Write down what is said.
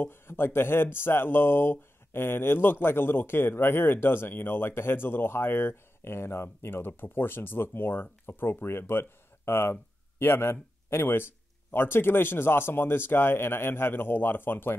Like the head sat low and it looked like a little kid. Right here, it doesn't, you know, like the head's a little higher and, you know, the proportions look more appropriate. But yeah, man. Anyways, articulation is awesome on this guy, and I am having a whole lot of fun playing.